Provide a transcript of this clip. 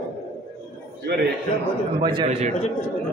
Your reaction. Budget.